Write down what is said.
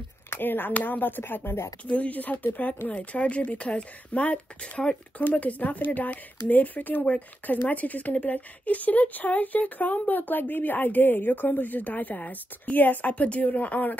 And I'm now about to pack my bag. I really just have to pack my charger because my Chromebook is not gonna die mid freaking work, because my teacher's gonna be like, you should have charged your Chromebook. Like, maybe I did. Your Chromebook just die fast. Yes, I put deodorant on.